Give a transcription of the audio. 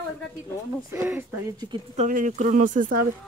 No, no sé, está bien chiquito todavía, yo creo no se sabe.